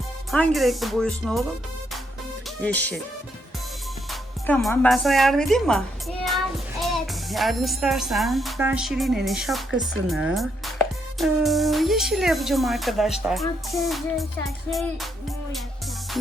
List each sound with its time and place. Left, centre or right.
0.3 s speech: centre
2.6 s speech: centre
4.1 s a child's voice: centre